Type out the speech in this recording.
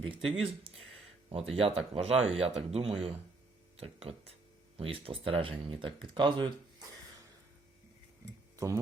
Суб'єктивізм. От я так вважаю, я так думаю, так от мої спостереження мені так підказують. Тому.